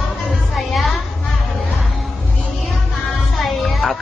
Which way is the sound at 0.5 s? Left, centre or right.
Centre.